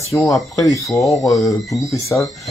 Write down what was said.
Apré l'effort, pou nou pé sav.